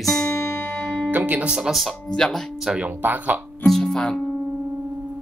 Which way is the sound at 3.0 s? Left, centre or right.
Right.